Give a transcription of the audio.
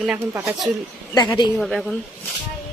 এখন পাকা চুল দেখা দেখি হবে এখন।